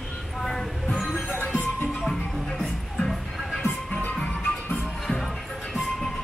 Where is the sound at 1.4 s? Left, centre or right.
Left.